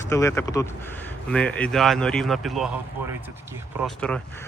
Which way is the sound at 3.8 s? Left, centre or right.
Centre.